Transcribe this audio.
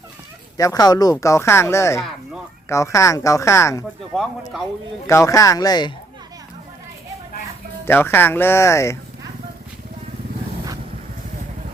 จับเข้าลูบเกาข้างเลย เกาข้าง เกาข้าง เจ้าของมันเกาอยู่ เกาข้างเลย เจ้าข้างเลย